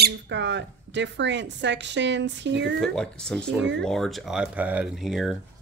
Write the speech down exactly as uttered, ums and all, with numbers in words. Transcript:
You've got different sections here. You could put like some sort of large iPad in here.